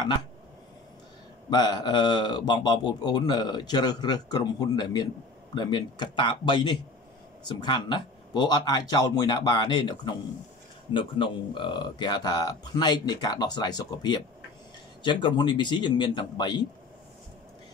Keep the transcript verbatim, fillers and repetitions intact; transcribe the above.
ណាស់។ បាទ អឺ បងបងប្អូនជ្រើសរើសក្រុមហ៊ុនដែលមានដែលមានកត្តាបីនេះសំខាន់ណា ព្រោះអត់អាចចោលមួយណាបានទេនៅក្នុងនៅក្នុងគេហៅថាផ្នែកនៃការដោះស្រាយសុខភាព។ អញ្ចឹងក្រុមហ៊ុន E B C យើងមានទាំងបី។